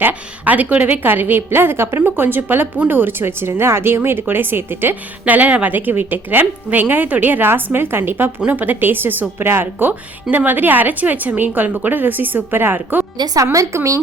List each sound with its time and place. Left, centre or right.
0.0 s speech: centre
13.1 s a woman's voice: right